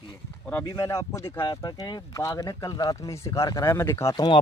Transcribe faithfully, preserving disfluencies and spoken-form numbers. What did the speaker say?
और अभी मैंने आपको दिखाया था कि बाघ ने कल रात में ही शिकार कराया। मैं दिखाता हूँ।